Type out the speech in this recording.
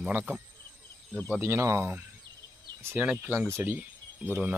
வணக்கம். இது பார்த்திங்கன்னா சேனைக்கிழங்கு செடி. ஒரு